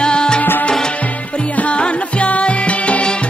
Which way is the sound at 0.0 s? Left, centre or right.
Left.